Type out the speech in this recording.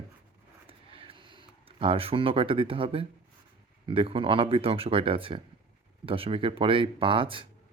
আর শূন্য কয়টা দিতে হবে? দেখুন অনাবৃত অংশ কয়টা আছে, দশমিকের পরে এই 5।